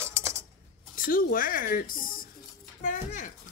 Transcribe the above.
Two words.